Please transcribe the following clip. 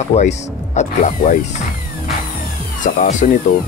Clockwise at clockwise. Sa kaso nito,